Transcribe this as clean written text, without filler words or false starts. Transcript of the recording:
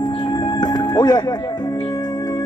好嘢！